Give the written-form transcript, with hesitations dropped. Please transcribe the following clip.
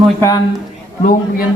หน่วยการโรงเรียน